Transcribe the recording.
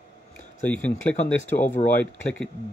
So you can click on this to override, click it.